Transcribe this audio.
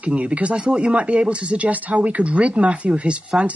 You because I thought you might be able to suggest how we could rid Matthew of his fantasy.